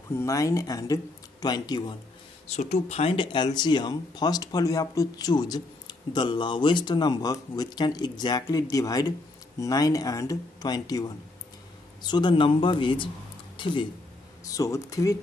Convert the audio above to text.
9 and 21. So to find LCM, first of all we have to choose the lowest number which can exactly divide 9 and 21. So the number is 3. So 3